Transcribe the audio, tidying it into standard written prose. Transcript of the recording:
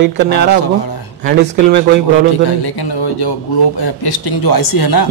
Read करने आ रहा है आपको? हैंड स्किल में कोई प्रॉब्लम तो नहीं? लेकिन वो जो ब्लू पेस्टिंग जो आईसी है ना।